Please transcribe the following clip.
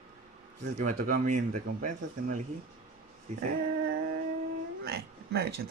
Es el que me tocó a mí en recompensas, que no elegí. Sí, sí. Meh, 80.